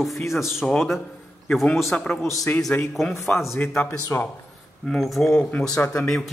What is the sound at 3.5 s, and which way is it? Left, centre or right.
Speech, left.